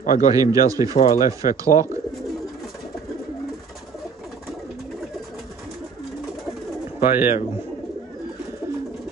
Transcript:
I got him just before I left for Clock. But yeah,